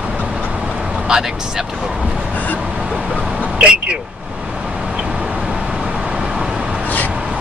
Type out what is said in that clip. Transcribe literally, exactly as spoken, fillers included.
Unacceptable. Thank you.